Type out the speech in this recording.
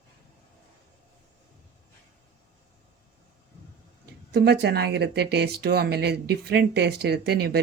ತುಂಬ ಚೆನ್ನಾಗಿರುತ್ತೆ ಟೇಸ್ಟು, ಆಮೇಲೆ ಡಿಫ್ರೆಂಟ್ ಟೇಸ್ಟ್ ಇರುತ್ತೆ. ನೀವು.